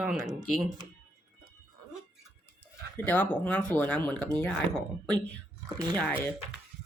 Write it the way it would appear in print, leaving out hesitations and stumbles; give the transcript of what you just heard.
หนังจริง แต่ว่าปกข้างล่างสวยนะเหมือนกับนิยายของเอ้ยกับนิยาย